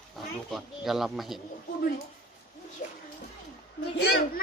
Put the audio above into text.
ดูก่อน เดี๋ยวเรามาเห็น